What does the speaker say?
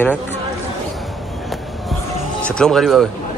هناك شكلهم غريب قوي.